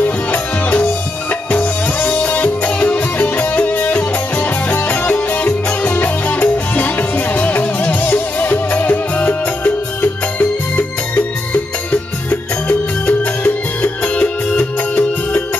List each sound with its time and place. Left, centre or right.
0.0 s music: left
10.8 s music: left